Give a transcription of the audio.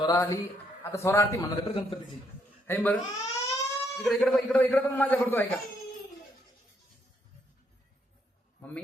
स्वरा आली आता, स्वरा आरती म्हणणार बरं गणपतीची. आहे बरं, इकडे इकडे इकडे इकडे पण माझ्याकडे ऐका मम्मी.